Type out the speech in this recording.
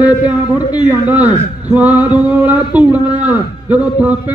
پیا مڑکی جاندا سواد اودوں والا دھوڑ والیا جدوں تھاپے۔